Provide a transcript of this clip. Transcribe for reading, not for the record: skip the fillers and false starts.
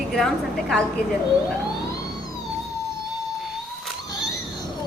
Grams అంటే call KG అనుకుంటా.